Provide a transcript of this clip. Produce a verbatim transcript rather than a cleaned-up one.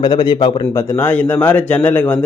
எதை பற்றி பார்க்க போகிறேன்னு பார்த்தீங்கன்னா, இந்த மாதிரி ஜன்னலுக்கு வந்து.